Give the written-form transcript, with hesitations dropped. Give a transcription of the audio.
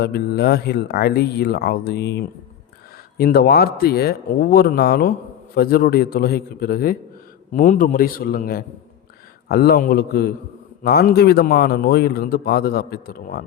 பில்லாஹில் அலியில் அஸீம். இந்த வார்த்தையை ஒவ்வொரு நாளும் ஃபஜ்ருடைய தொழுகைக்கு பிறகு 3 முறை சொல்லுங்க. அல்லாஹ் உங்களுக்கு 4 விதமான நோயிலிருந்து பாதுகாப்பை தருவான்.